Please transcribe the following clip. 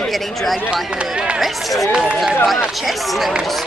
Getting dragged by her breasts, so by her chest, they were just